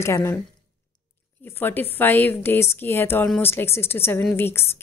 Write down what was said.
Cannon. ये 45 days की है, तो almost like 6 to 7 weeks.